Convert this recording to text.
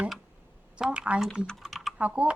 .id 하고.